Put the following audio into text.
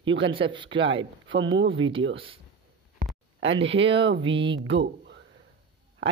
You can subscribe for more videos. And here we go.